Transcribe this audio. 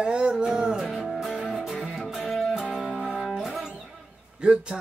Bad luck. Good time.